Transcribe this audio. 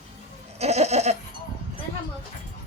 แล้วทำมือ